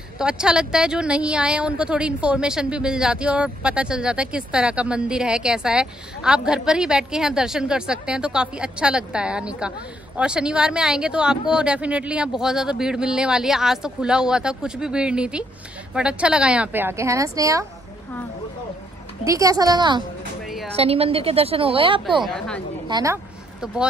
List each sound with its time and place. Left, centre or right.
0.2 s a woman's voice: centre
19.2 s a woman's voice: centre
22.2 s a woman's voice: centre
22.8 s speech: centre